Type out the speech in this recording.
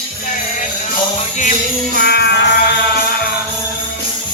ยิ้มมา